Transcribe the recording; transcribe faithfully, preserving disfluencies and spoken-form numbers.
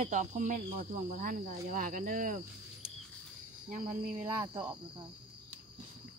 ตอบคอมเมนต์บ่ทวงบ่ทันก็อย่าว่ากันเด้อ ยังมันมีเวลาตอบแล้วก็